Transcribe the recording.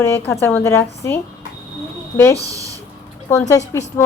করে খাঁচার মধ্যে রাখছি। বেশ 50 পিস।